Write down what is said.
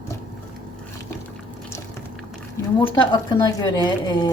Yumurta akına göre